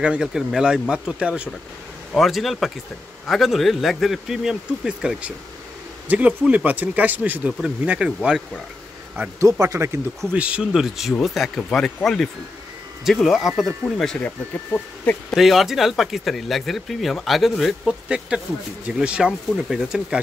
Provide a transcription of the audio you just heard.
আগামীকালকের মেলায় মাত্র 1300 টাকা। Original Pakistani আগানুরের luxury premium two piece collection, যেগুলো ফুলে পাচ্ছেন কাশ্মীর সুতোর উপরে মিনাকারি ওয়ার্ক করা, আর দোপাট্টাটা কিন্তু খুবই সুন্দর জোস, একেবারে কোয়ালিটিফুল, যেগুলো আপনাদের পূর্ণিমা শাড়ি আপনাকে প্রত্যেকটা এই original Pakistani luxury premium আগানুরের প্রত্যেকটা টু পিস যেগুলো সম্পূর্ণ পেয়ে যাচ্ছেন।